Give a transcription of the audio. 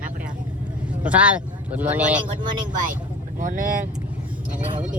Kushal, good morning. Good morning ભાઈ. Good morning.